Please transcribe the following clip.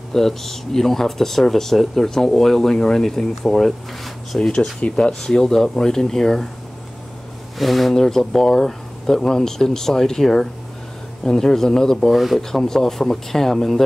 That's, you don't have to service it. There's no oiling or anything for it. So you just keep that sealed up right in here. And then there's a bar that runs inside here. And here's another bar that comes off from a cam in there.